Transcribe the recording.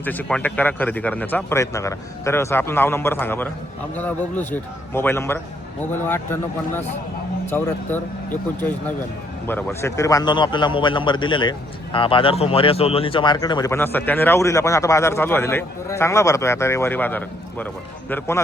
त्याशी कॉन्टॅक्ट करा, खरेदी करण्याचा प्रयत्न करा. तर असं आपलं नाव, नंबर सांगा बरं. आमचं नाव बबलू शेठ. Mobile number? Mobile 9850743999. बरोबर. शेतकरी बांधवांनो, आपल्याला मोबाईल नंबर दिलेला आहे. हा बाजार सोमवारी असतो लोणीच्या मार्केटमध्ये पण असतात आणि राहुरीला पण आता बाजार चालू झालेला आहे. चांगला भरतोय आता रविवारी बाजार. बरोबर. जर कोणा